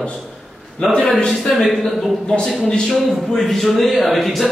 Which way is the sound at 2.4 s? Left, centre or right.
Left.